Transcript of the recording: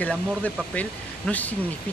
El amor de papel no significa